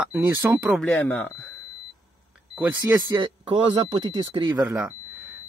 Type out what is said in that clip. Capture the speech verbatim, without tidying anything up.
Nessun problema. Qualsiasi cosa potete scriverla.